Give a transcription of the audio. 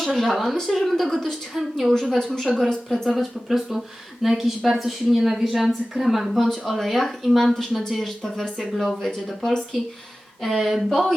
Poszerzała. Myślę, że będę go dość chętnie używać. Muszę go rozpracować po prostu na jakichś bardzo silnie nawilżających kremach bądź olejach i mam też nadzieję, że ta wersja Glow wejdzie do Polski, bo